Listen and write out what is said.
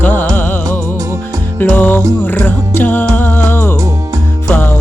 ก่า หลงรักเจ้า เฝ้า